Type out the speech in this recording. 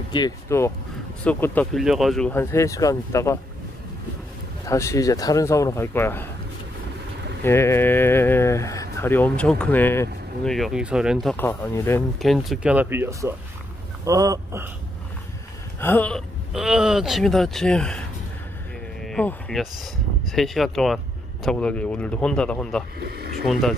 또 스쿠터 빌려가지고 한 3시간 있다가 다시 이제 다른 섬으로 갈 거야. 예, 다리 엄청 크네. 오늘 여기서 렌터카, 아니 겐츠키 하나 빌렸어. 아침이다 아침. 예, 빌렸어. 3시간 동안 타고 다니. 오늘도 혼다다 혼다. 혼다.